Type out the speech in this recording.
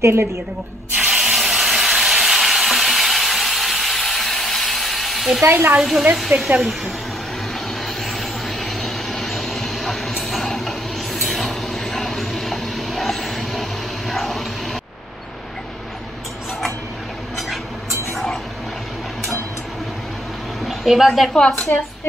তেলে দিয়ে দেবো। এটাই লাল ঝোলের স্পেশালিটি। এবার দেখো আস্তে আস্তে।